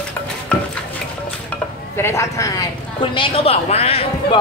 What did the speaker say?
จะได้ทักทาย คุณแม่ก็บอกว่า